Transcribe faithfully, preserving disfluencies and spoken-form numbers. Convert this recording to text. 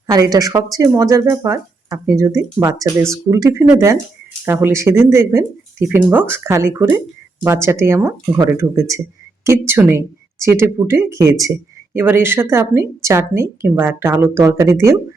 আর এটা সবচেয়ে মজার ব্যাপার, আপনি যদি বাচ্চাদের স্কুল টিফিনে দেন তাহলে সেদিন দেখবেন টিফিন বক্স খালি করে বাচ্চাটি আমার ঘরে ঢুকেছে, কিচ্ছু নেই, চেটে পুটে খেয়েছে। এবার এর সাথে আপনি চাটনি কিংবা একটা আলুর তরকারি দিয়েও।